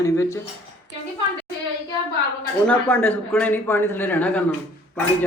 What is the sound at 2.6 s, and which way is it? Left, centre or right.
Speech, centre.